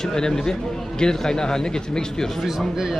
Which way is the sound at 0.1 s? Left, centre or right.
Left.